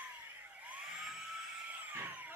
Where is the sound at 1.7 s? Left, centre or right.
Right.